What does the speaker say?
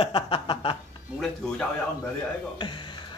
Mulai dioyak-oyak kon balik ae kok.